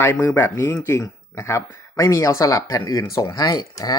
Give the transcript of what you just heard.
ลายมือแบบนี้จริงๆนะครับ ไม่มีเอาสลับแผ่นอื่นส่งให้นะฮะ